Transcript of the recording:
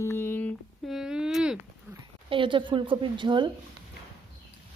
এই হচ্ছে ফুলকপির ঝোল।